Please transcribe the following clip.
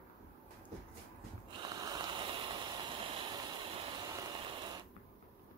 (no speech)